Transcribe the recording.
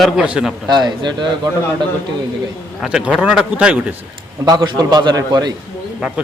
করেছেন আপনার? হ্যাঁ, যেটা ঘটনাটা ঘটে ওই জায়গায়। আচ্ছা, ঘটনাটা কোথায় ঘটেছে? বাকশপুল বাজারের পরেই।